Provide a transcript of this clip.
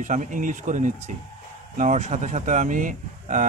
আমি ইংলিশ করে নিচ্ছি। নেওয়ার সাথে সাথে আমি